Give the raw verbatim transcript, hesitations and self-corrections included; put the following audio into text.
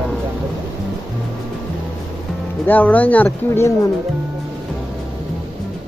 ഇത് അവിടെ ഞറക്കി പിടിയെന്നാണ്.